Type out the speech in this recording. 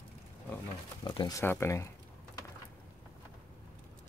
Oh no, nothing's happening.